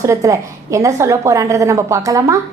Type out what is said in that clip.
என்ன சொல்ல போறான்றதை நம்ம பார்க்கலாமா?